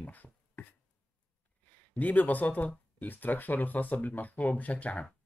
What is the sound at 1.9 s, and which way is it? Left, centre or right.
Speech, left.